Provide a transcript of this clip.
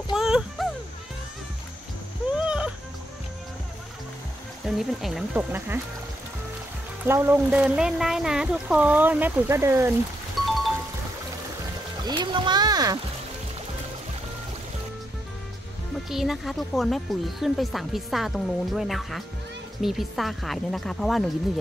มือ ตรงนี้เป็นแอ่งน้ำตกนะคะ เราลงเดินเล่นได้นะทุกคนแม่ปุ๋ยก็เดิน ยิ้มลงมา เมื่อกี้นะคะ ทุกคนแม่ปุ๋ยขึ้นไปสั่งพิซซ่าตรงนู้นด้วยนะคะ มีพิซซ่าขายด้วยนะคะ เพราะว่าหนูยิ้มหนู